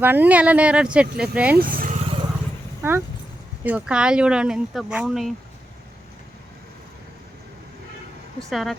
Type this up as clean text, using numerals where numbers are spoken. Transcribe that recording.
ఇవన్నీ అలా నేరేడు చెట్లే ఫ్రెండ్స్. ఇదిగో కాయలు చూడండి ఎంత బాగున్నాయి చూసారా?